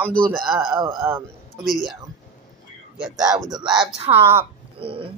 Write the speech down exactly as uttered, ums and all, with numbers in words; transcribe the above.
I'm doing a, a, um, video. Get that with the laptop. Mm.